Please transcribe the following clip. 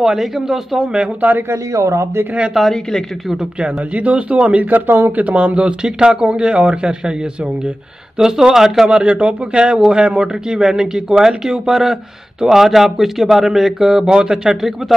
वालेकुम दोस्तों, मैं हूं तारिक अली और आप देख रहे हैं तारिक electric YouTube channel. जी दोस्तों, उम्मीद करता हूं कि तमाम दोस्त ठीक ठाक होंगे और खैर खैरियत से होंगे। दोस्तों, आज का हमारा जो टॉपिक है वो है मोटर की वाइंडिंग की कॉइल के ऊपर। तो आज आपको इसके बारे में एक बहुत अच्छा ट्रिक बता।